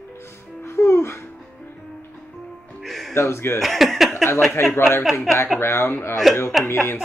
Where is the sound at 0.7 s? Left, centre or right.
Left.